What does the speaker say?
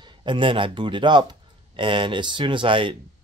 And then I boot it up, and as soon as I